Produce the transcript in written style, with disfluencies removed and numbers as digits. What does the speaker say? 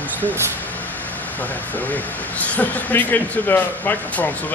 Too. Go ahead, so we. Speak into the microphone so